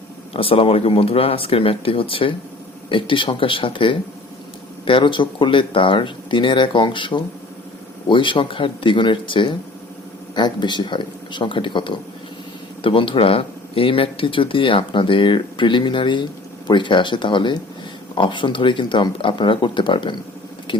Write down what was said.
আসসালামু আলাইকুম বন্ধুরা, আজকের ম্যাথটি হচ্ছে একটি সংখ্যার সাথে 13 যোগ করলে তার 3-এর এক অংশ ওই সংখ্যার দ্বিগুণের চেয়ে এক বেশি হয়, সংখ্যাটি কত? তো বন্ধুরা, এই ম্যাথটি যদি আপনাদের প্রিলিমিনারি পরীক্ষায় আসে তাহলে অপশন ধরে কিন্তু আপনারা করতে পারবেন।